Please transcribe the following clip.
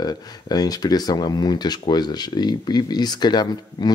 a inspiração a muitas coisas e se calhar.